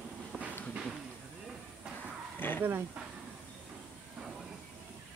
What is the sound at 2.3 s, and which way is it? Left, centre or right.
Dog, left.